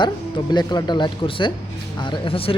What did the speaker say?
তো ব্ল্যাক কালারটা লাইট করছে। আর অ্যাসেসরি।